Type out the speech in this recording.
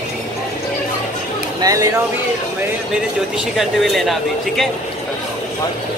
मैं ले रहा हूँ अभी, मेरे ज्योतिषी करते हुए लेना अभी, ठीक है। और।